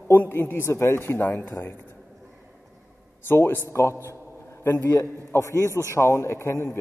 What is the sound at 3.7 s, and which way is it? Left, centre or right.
Speech, left.